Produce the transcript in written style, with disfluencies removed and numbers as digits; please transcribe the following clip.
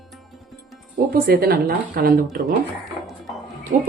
உப்பு சேர்த்து நல்லா கலந்து விட்டுருவோம். உப்பு.